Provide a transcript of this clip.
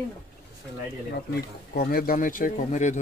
আপনি কমের দামে চাই, কমের।